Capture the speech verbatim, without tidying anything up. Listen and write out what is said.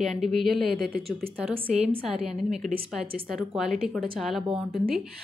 అండి. వీడియోలో ఏదైతే చూపిస్తారో సేమ్ శారీ అనేది మీకు డిస్పాచ్ చేస్తారు. క్వాలిటీ కూడా చాలా బాగుంటుంది.